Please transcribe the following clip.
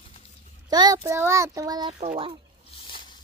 Te voy a probar, te voy a probar.